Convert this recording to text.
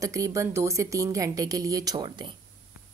तकरीबन 2 से 3 घंटे के लिए छोड़ दें।